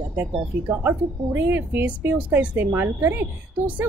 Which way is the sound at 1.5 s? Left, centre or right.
Right.